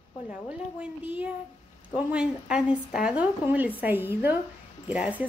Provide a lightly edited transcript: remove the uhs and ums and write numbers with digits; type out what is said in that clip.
Hola, hola, buen día. ¿Cómo han estado? ¿Cómo les ha ido? Gracias.